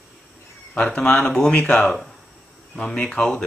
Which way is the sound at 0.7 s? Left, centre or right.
Centre.